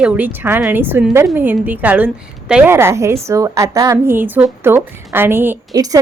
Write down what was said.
एवढी छान आणि सुंदर मेहंदी काढून तयार आहे. सो आता आम्ही झोपतो आणि इट्स.